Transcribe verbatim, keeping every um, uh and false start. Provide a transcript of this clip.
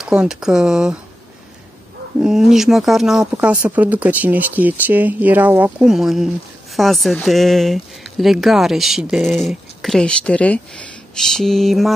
Cont că nici măcar n-au apucat să producă cine știe ce, erau acum în fază de legare și de creștere și mai